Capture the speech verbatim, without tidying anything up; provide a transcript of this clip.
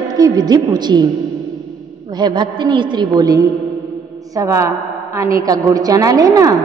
की विधि पूछी। वह भक्तनी स्त्री बोली, सवा आने का गुड़ चना लेना।